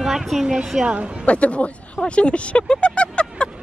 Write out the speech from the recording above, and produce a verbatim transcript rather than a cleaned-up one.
Watching the show. Like the boys are watching the show.